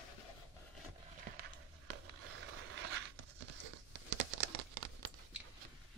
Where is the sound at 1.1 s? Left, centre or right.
Right.